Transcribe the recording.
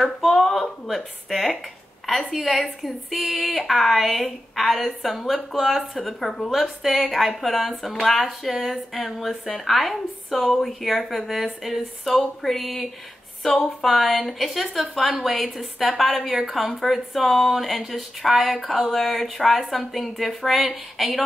Purple lipstick. As you guys can see, I added some lip gloss to the purple lipstick. I put on some lashes, and listen, I am so here for this. It is so pretty, so fun. It's just a fun way to step out of your comfort zone and just try a color, try something different, and you don't